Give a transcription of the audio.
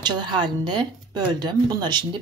Parçalar halinde böldüm. Bunları şimdi